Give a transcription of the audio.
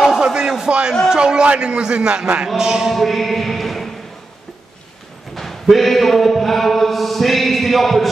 Also think you'll find Joel Lightning was in that match. Last week, Theodore Powers seized the opportunity.